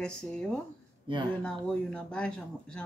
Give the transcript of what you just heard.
Pèse yo, youn anwo, youn anba, jan.